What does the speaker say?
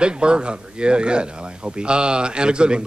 Big bird hunter. Yeah, yeah. Good. Well, I hope he And a good one.